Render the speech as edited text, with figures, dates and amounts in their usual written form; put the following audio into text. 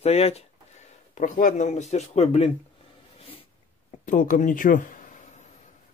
Стоять. Прохладно в мастерской, блин. Толком ничего.